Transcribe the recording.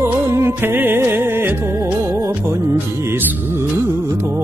배도 번지수도.